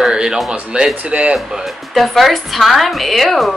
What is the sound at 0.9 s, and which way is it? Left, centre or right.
Speech, right.